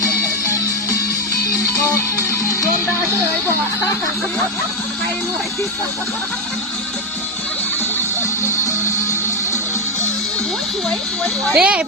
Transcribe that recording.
ดวงดาวเฉลยบอก ใครรวยที่สุด โอ้ยสวยสวยสวย นี่